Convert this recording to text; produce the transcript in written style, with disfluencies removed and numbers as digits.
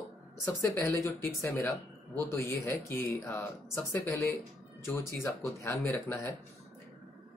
सबसे पहले जो टिप्स है मेरा वो तो ये है कि सबसे पहले जो चीज़ आपको ध्यान में रखना है।